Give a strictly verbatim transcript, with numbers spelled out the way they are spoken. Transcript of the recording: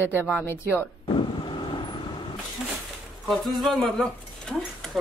Devam ediyor. Kartınız var mı abla?